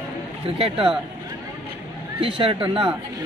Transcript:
Cricket tea ಶರ್ಟನ್ನು.